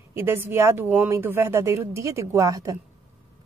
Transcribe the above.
E desviado o homem do verdadeiro dia de guarda.